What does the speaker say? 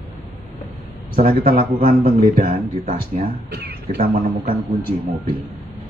Setelah kita lakukan penggeledahan di tasnya, kita menemukan kunci mobil.